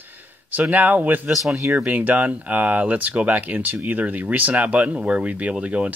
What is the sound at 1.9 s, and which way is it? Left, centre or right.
Speech, right.